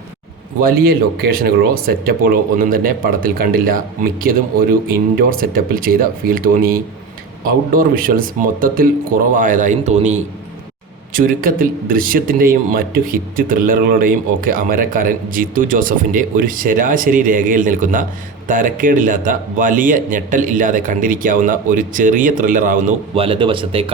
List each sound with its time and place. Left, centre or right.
0.6 s a man's voice: right